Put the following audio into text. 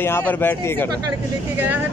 यहाँ पर बैठ के करता। पकड़ के लेके गया है।